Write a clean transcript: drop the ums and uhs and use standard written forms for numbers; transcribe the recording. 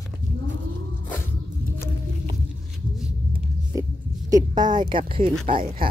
ติดป้ายกลับคืนไปค่ะ